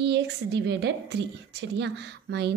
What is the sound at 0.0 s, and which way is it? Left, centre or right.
A woman's voice, right.